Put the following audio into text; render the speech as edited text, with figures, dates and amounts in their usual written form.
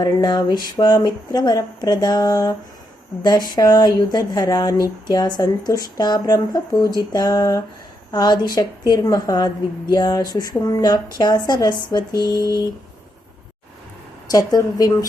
ವರ್ಣ ವಿಶ್ವಾಮಿತ್ರವರಪ್ರದ. ದಶಾಯುಧಧರಾ ನಿತ್ಯ ಸಂತುಷ್ಟಾ ಬ್ರಹ್ಮಪೂಜಿತಾ. ಆದಿಶಕ್ತಿರ್ಮಹಾದ್ವಿದ್ಯಾ ಸುಷುಮ್ನಾಖ್ಯಾ ಸರಸ್ವತಿ. ಚತುರ್ವಿಂಶ.